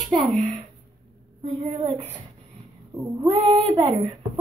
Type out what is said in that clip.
Better. My hair looks way better.